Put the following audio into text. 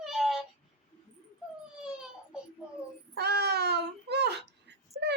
అబ్బా.